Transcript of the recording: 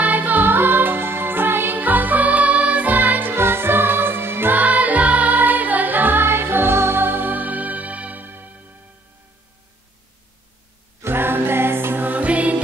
Oh. Frying cockles and mussels, alive, alive, oh. Brown bear snoring.